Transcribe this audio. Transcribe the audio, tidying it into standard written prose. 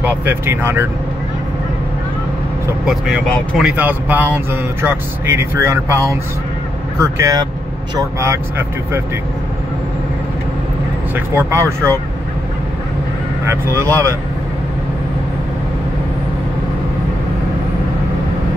About 1,500. So it puts me about 20,000 pounds, and then the truck's 8,300 pounds. Crew cab, short box, F-250. 6.4 Power Stroke. Absolutely love it.